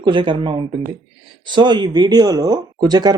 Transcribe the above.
కుజకర్మ ఉంటుంది. సో ఈ వీడియోలో కుజకర్మ.